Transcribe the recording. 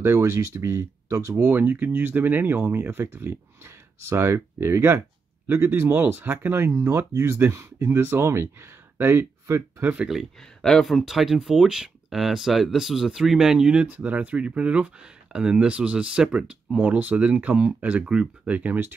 They always used to be Dogs of War, and you can use them in any army effectively. So there we go. Look at these models. How can I not use them in this army? They fit perfectly. They are from Titanforge. So this was a 3-man unit that I 3D printed off, and then this was a separate model, so they didn't come as a group. They came as